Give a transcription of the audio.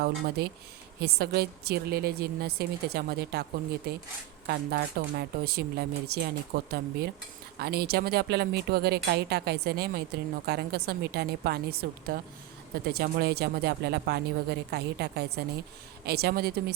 बाउलमध्ये हे सगळे चिरलेले जिन्नस मी त्याच्यामध्ये टाकून घेते. कांदा, टोमॅटो, शिमला मिरची आणि कोथिंबीर. आणि याच्यामध्ये आपल्याला मीठ वगैरे काही टाकायचं नाही मैत्रिणींनो, कारण कसं मिठाने पाणी सुटतं, तर त्याच्यामुळे याच्यामध्ये आपल्याला पाणी वगैरे काही टाकायचं नाही. याच्यामध्ये तुम्ही.